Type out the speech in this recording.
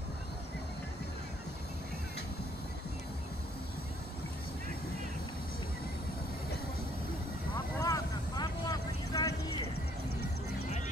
Свободно, свободно, не дави!